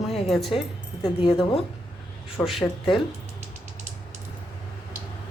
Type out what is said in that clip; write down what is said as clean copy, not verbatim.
হয়ে গেছে, এতে দিয়ে দেবো সর্ষের তেল।